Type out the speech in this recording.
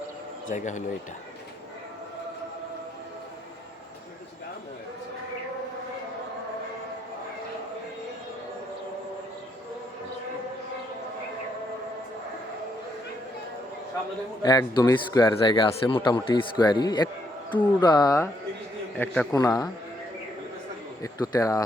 জায়গা হলো এটা। একদমই স্কোয়ার জায়গা আছে, মোটামুটি স্কোয়ারই, একটুটা একটা কোনা একটু তেরা।